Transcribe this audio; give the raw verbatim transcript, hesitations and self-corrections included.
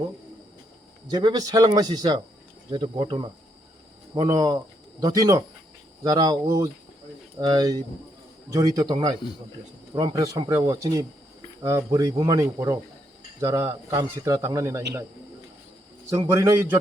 যেভাবে সেলাংমা সিসা যেটা ঘটনা মনো দতিনো যারা ও এই, জড়িত তংনাই রমপ্রে সম্প্রে ও চিনি বুरै বুমানি উপরাव যারা কাম সিত্রা তাংনানি নাইনাই जों बोरैनो इज्जत।